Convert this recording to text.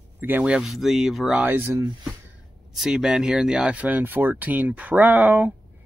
Again, we have the Verizon C-band here in the iPhone 14 Pro.